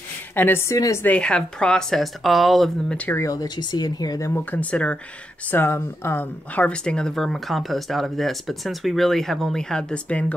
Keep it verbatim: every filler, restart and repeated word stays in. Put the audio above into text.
And as soon as they have processed all of the material that you see in here, then we'll consider some um, harvesting of the vermicompost out of this. But since we really have only had this bin